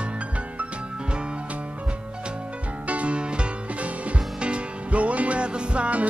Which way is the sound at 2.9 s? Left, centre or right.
Right.